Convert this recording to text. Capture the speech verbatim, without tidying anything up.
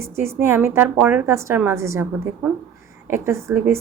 Stitch নিয়ে আমি তার পরের কাজটার মাঝে যাব। দেখুন, একটা স্লিপ।